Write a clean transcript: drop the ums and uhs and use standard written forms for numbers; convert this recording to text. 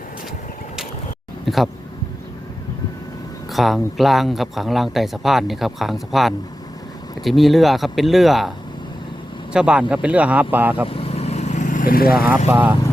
นะครับ ข้างกลางครับข้างล่างใต้สะพานนี่ครับข้างสะพาน ก็จะมีเรือครับเป็นเรือ ชาวบ้านครับเป็นเรือหาปลาครับ เป็นเรือหาปลา